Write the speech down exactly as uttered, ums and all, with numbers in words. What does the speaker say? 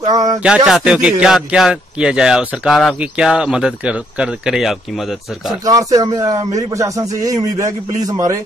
क्या चाहते हो कि क्या क्या किया जाए, सरकार आपकी क्या मदद कर, कर करे आपकी मदद सरकार? सरकार से हमें, मेरी प्रशासन से यही उम्मीद है कि प्लीज हमारे।